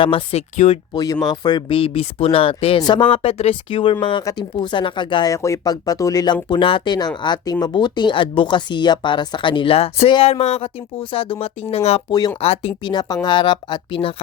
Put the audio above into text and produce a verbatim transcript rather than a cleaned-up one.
Mas secured po yung mga fur babies po natin. Sa mga pet rescuer, mga katimpusa na kagaya ko, ipagpatuloy lang po natin ang ating mabuting advokasya para sa kanila. So yan, mga katimpusa, dumating na nga po yung ating pinapangarap at pinaka